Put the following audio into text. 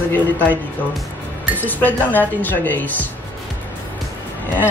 Lagay ulit tayo dito. So, spread lang natin siya, guys. Ayan.